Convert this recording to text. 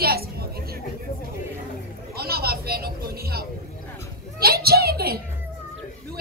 Yes, mo bɛgye. Ɔno a wafrɛ no kuro ni ha o. Yɛntwɛn dɛ.